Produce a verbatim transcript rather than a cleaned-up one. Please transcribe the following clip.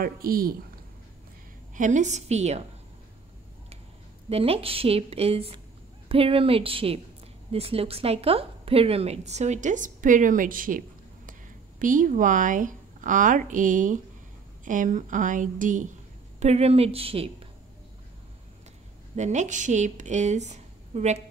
E, hemisphere. The next shape is pyramid shape. This looks like a pyramid, so it is pyramid shape. P Y R A M I D, pyramid shape. The next shape is rectangle.